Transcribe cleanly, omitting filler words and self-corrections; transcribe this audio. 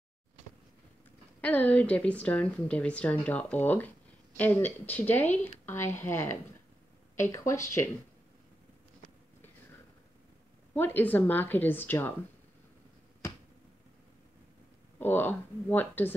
Hello, Debbie Stone from debbiestone.org, and today I have a question. What is a marketer's job? Or what does